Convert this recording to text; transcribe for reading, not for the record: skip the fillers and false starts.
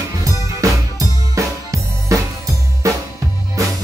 (no speech)